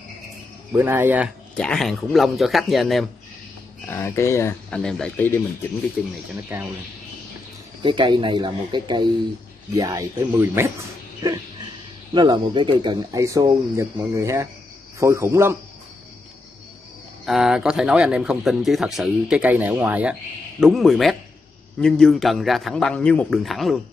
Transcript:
Bữa nay trả hàng khủng long cho khách nha anh em. Anh em đợi tí để mình chỉnh cái chân này cho nó cao lên. Cái cây này là một cái cây dài tới 10 mét. Nó là một cái cây cần ISO Nhật mọi người ha. Phôi khủng lắm. Có thể nói anh em không tin chứ thật sự cái cây này ở ngoài á đúng 10 mét, nhưng dương trần ra thẳng băng như một đường thẳng luôn.